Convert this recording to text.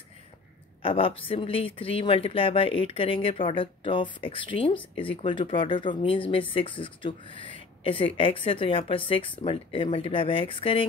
अब आप simply 3 multiply by 8 करेंगे, product of extremes is equal to product of means में 6 6 2 ऐसे x है तो यहाँ पर 6 multiply by x करेंगे।